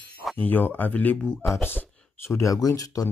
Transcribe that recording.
in your available apps. So they are going to turn.